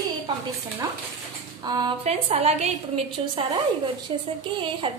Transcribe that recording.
పంపిస్తున్నాం ఫ్రెండ్స్. అలాగే ఇప్పుడు మీరు చూసారా, ఇవి వచ్చేసరికి.